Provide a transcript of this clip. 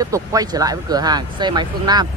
Tiếp tục quay trở lại với cửa hàng xe máy Phương Nam.